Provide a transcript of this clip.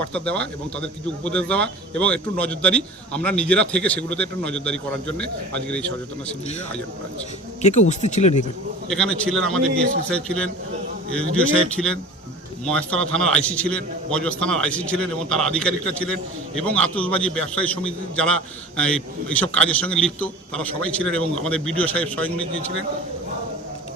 বার্তা দেওয়া এবং তাদের কিছু উপদেশ দেওয়া এবং একটু নজরদারি, আমরা নিজেরা থেকে সেগুলোতে একটু নজরদারি করার জন্য আজকের এই সচেতনতা শিবিরের আয়োজন করা হয়েছে। কে কে উপস্থিত ছিলেন এখানে? এখানে ছিলেন আমাদের ডিএসপি সাহেব ছিলেন, এসডিও সাহেব ছিলেন, মহেশতলা থানার আইসি ছিলেন, বজবজ থানার আইসি ছিলেন এবং তার আধিকারিকরা ছিলেন এবং আতশবাজি ব্যবসায়ী সমিতির যারা এইসব কাজের সঙ্গে লিপ্ত তারা সবাই ছিলেন এবং আমাদের বিডিও সাহেব স্বয়ং নিজে ছিলেন।